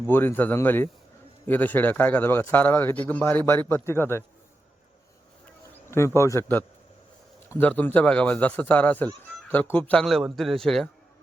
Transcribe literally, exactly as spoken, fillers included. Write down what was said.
बोरींचा जंगल आहे. इथं शेळ्या काय खाता बघा. चारा बघा किती एकदम बारीक बारीक पत्ती खात आहे, तुम्ही पाहू शकतात. जर तुमच्या भागामध्ये जास्त चारा असेल तर खूप चांगले बनतील हे शेळ्या.